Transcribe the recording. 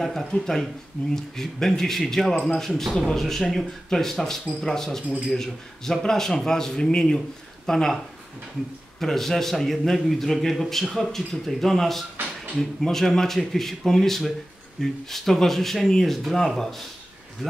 Jaka tutaj będzie się działa w naszym stowarzyszeniu, to jest ta współpraca z młodzieżą. Zapraszam Was w imieniu pana prezesa jednego i drugiego, przychodźcie tutaj do nas, może macie jakieś pomysły. Stowarzyszenie jest dla Was.